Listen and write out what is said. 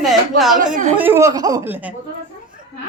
নাই, আলহী বহিব খাবলৈ।